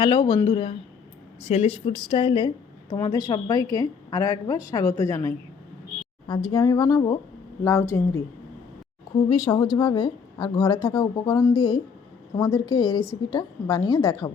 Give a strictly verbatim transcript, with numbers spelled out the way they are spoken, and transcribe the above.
Hello বন্ধুরা, সেলিস food স্টাইলে তোমাদের সবাইকে আরও একবার স্বাগত জানাই। আজকে আমি বানাবো লাউ চিংড়ি। খুবই সহজভাবে আর ঘরে থাকা উপকরণ দিয়েই তোমাদেরকে এই রেসিপিটা বানিয়ে দেখাবো।